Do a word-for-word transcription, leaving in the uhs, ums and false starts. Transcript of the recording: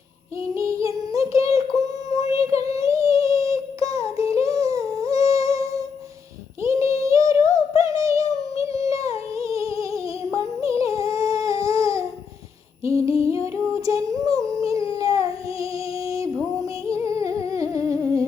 ഇനി എന്ന് കേൾക്കും മൊഴികൾ ഈ കാതില്, ഇനിയൊരു പ്രണയം ഇല്ല ഈ മണ്ണില്, ഇനിയൊരു ജന്മം ഇല്ല ഈ ഭൂമിയിൽ.